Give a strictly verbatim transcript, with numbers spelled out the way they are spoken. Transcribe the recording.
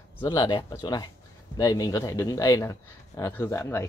Rất là đẹp ở chỗ này. Đây mình có thể đứng đây là à, thư giãn vài.